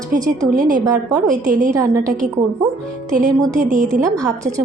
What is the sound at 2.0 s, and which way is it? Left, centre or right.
Speech, right.